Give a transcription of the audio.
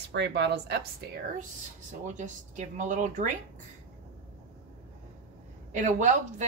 Spray bottles upstairs. So we'll just give them a little drink. In a well